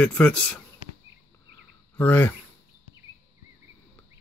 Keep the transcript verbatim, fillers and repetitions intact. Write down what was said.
It fits. Hooray.